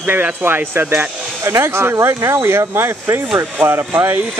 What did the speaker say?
Maybe that's why I said that. And actually, right now we have my favorite platypi,